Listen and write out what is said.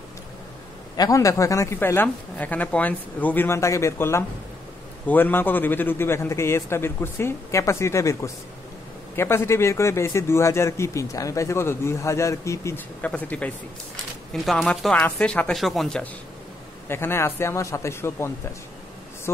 এখন দেখো এখানে কি পাইলাম, এখানে পয়েন্ট রবির মানটাকে বের করলাম, রো এর মান কত রিবেতে ঢুক দিব, এখান থেকে এসটা বের করছি, ক্যাপাসিটিটা বের করছি। ক্যাপাসিটি বের করে পেয়েছি 2000 কিপ ইঞ্চ। আমি পাইছি কত, 2000 keep inch capacity পাইছি, কিন্তু আমার তো আছে 2750, এখানে আছে আমার 2750। সো